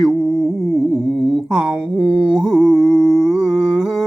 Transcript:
เฮาเห